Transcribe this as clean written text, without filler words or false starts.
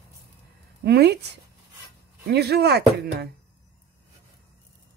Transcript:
Мыть нежелательно.